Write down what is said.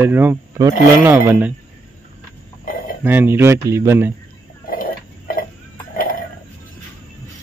રોટલો ન બને, નાની રોટલી બને.